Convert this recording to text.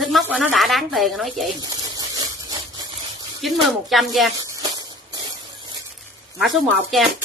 Thích móc nó đã đáng tiền rồi nói chị. 90 100 cho em. Mã số 1 cho em.